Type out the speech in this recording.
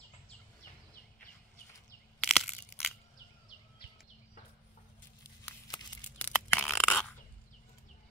(no speech)